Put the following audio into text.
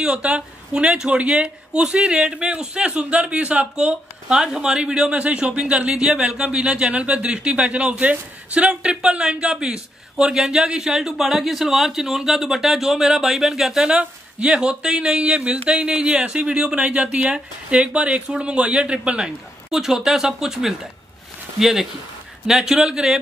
होता, उन्हें छोड़िए, उसी रेट में उससे सुंदर पीस आपको आज हमारी वीडियो में से शॉपिंग कर लीजिए। Welcome business channel पे दृष्टि फैशन हाउस से सिर्फ 999 का पीस। और गेंजा की शर्ट, उपाड़ा की सलवार, चिनोन का दुपट्टा, जो मेरा भाई बहन कहता है ना ये होते ही नहीं, ये मिलते ही नहीं, ये ऐसी वीडियो बनाई जाती है। एक बार एक सूट मंगवाइए 999 का, कुछ होता है, सब कुछ मिलता है। ये देखिए नेचुरल क्रेप।